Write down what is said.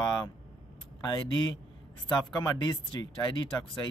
ID stuff kama district ID itakusaidia.